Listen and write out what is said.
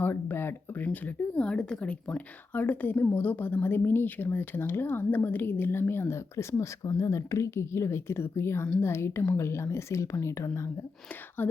Not bad அப்படின்னு சொல்லிட்டு அடுத்த கடைக்கு போனேன். அடுத்ததுமே மொதல் பார்த்த மாதிரி மினியேச்சர் மாதிரி வச்சுருந்தாங்களே, அந்த மாதிரி இது எல்லாமே அந்த கிறிஸ்மஸ்க்கு வந்து அந்த ட்ரீக்கு கீழே வைக்கிறதுக்குரிய அந்த ஐட்டமுங்கள் எல்லாமே சேல் பண்ணிகிட்டு இருந்தாங்க. அது.